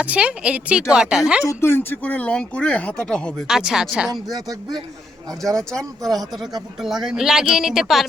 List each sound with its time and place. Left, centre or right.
0.0 s a woman's voice: centre
1.5 s speech: left; by 3.3 s centre
3.4 s a woman's voice: centre
4.4 s speech: right
5.4 s speech: centre